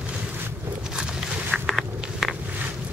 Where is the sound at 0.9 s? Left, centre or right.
Centre.